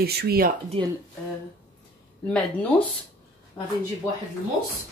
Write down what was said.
شوية ديال المعدنوس. غادي نجيب واحد الموس.